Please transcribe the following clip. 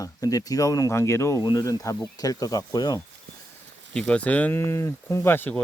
근데 비가 오는 관계로 오늘은 다 못 캘 것 같고요. 이것은 콩밭이고.